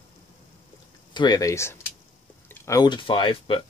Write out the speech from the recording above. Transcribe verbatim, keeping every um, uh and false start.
Three of these. I ordered five, but